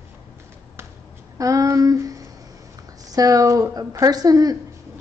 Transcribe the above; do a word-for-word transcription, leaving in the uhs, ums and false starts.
Um, so a person.